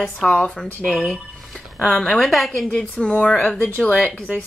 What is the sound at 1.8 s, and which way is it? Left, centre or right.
Speech, centre.